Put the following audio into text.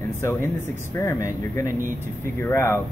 And so in this experiment, you're going to need to figure out